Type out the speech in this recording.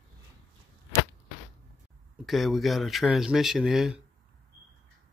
Okay, we got our transmission in.